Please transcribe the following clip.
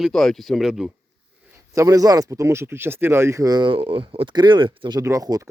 Літають у цьому ряду. Це вони зараз, тому що тут частина їх відкрили, це вже друга ходка.